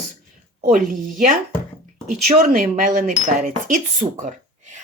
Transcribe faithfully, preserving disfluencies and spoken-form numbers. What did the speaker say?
Олія і чорний мелений перець, і цукор.